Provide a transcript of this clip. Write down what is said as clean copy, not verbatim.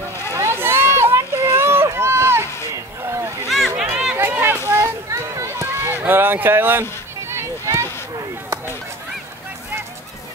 Go Caitlin! Well done, Caitlin.